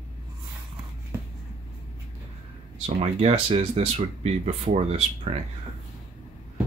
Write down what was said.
So my guess is this would be before this printing.